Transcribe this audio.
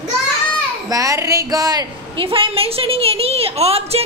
Good. Very good. If I am mentioning any object.